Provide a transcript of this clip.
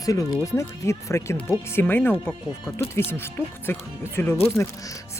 Целюлозних від Фрекен Бок, сімейна упаковка. Тут 8 штук цих целюлозних.